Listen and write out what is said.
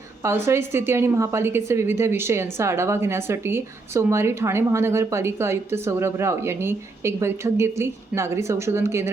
पावसाळी स्थिती आणि महापालिकेचे विविध विषय यांचा आढावा घेण्यासाठी सोमवारी ठाणे महानगरपालिका आयुक्त सौरभ राव यांनी एक बैठक घेतली. नागरी संशोधन केंद्र.